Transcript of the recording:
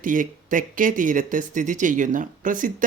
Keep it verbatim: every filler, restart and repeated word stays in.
തെക്കേ തീരത്ത് സ്ഥിതി ചെയ്യുന്ന പ്രസിദ്ധ.